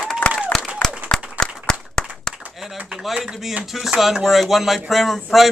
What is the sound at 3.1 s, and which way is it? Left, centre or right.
Speech, centre.